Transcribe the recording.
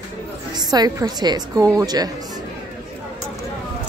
So pretty, it's gorgeous.